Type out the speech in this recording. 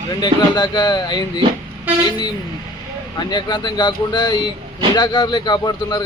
2 ఎకరాల దాకా అయింది. దీన్ని అన్యాక్రాంతం కాకుండా ఈ క్రీడాకారులే కాపాడుతున్నారు.